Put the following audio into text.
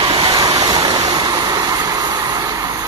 (no speech)